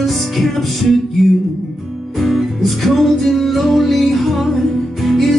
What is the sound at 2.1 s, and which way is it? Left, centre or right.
Music, centre.